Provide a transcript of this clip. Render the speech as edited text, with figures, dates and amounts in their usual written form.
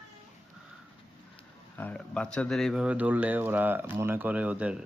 আর বাচ্চাদের এইভাবে ধরলে ওরা মনে করে ওদের।